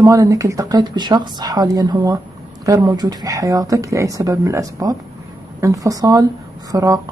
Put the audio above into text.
احتمال أنك التقيت بشخص حاليا هو غير موجود في حياتك لأي سبب من الأسباب، انفصال، فراق.